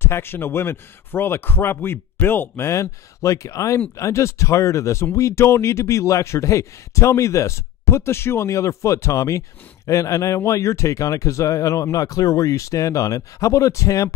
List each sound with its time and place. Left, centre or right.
0.0 s speech: left